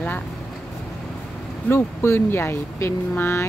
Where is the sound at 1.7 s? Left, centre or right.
Left.